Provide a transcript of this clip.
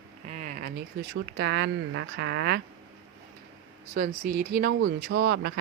อันนี้คือชุดกันนะคะ ส่วนสีที่น้องหวึงชอบนะคะ